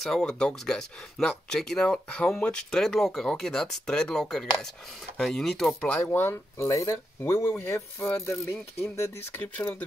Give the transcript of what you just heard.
Our dogs, guys. Now check it out how much threadlocker. Okay, that's threadlocker, guys. You need to apply one later. We will have the link in the description of the